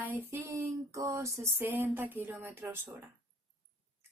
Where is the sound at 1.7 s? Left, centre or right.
Right.